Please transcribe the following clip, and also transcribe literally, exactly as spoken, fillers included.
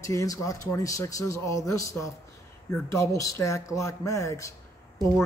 Nineteens, Glock twenty-sixes, all this stuff, your double stack Glock mags will work.